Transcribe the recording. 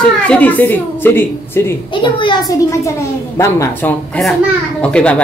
Sedih, sedih, sedih, sedih. Ini buya sedih majalah ini. Mama, song hera. Oke, bye, bye.